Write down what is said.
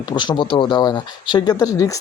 প্রশ্নপত্র দেওয়া হয় না, সেই ক্ষেত্রে রিস্ক।